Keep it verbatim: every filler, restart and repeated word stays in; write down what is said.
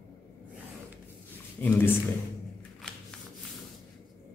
In this way.